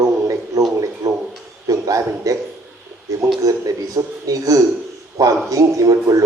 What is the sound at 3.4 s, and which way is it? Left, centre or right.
A man's voice, right.